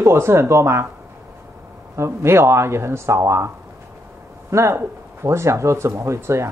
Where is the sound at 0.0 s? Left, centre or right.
Right.